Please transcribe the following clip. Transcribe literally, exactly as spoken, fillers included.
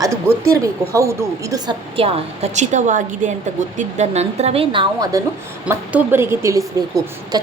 ಅದು ಗೊತ್ತಿರಬೇಕು, ಹೌದು ಇದು ಸತ್ಯ, ಖಚಿತವಾಗಿದೆ ಅಂತ ಗೊತ್ತಿದ್ದ ನಂತರವೇ ನಾವು ಅದನ್ನು ಮತ್ತೊಬ್ಬರಿಗೆ ತಿಳಿಸಬೇಕು.